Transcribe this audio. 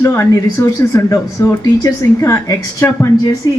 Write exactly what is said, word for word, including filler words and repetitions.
అన్ని రిసోర్సెస్ ఉండవు. So teachers ఇంకా ఎక్స్ట్రా పనిచేసి.